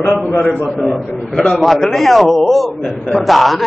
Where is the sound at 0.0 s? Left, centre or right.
Left.